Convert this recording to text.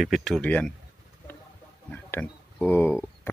Bibit durian. Nah, dan